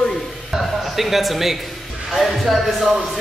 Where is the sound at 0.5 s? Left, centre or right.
Centre.